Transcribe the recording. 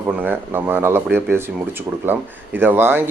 பண்ணுங்கள், நம்ம நல்லபடியாக பேசி முடிச்சு கொடுக்கலாம். இதை வாங்கி.